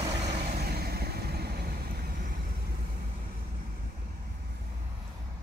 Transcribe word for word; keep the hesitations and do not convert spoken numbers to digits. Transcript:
(no speech)